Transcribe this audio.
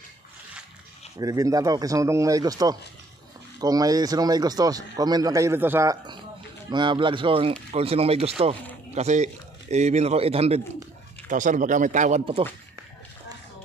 Binibenta to kung sinong may gusto. Kung may sinong may gusto, comment lang kayo dito sa mga vlogs ko kung sinong may gusto. Kasi ibibenta to 800,000, baka may tawad pa to.